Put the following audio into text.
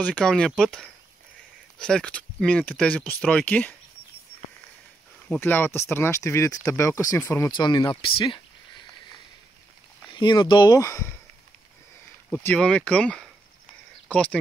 Този калния път, след като минете тези постройки, от лявата страна ще видите табелка с информационни надписи. И надолу отиваме към Костен.